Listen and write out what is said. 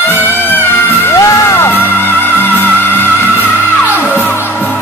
Yeah!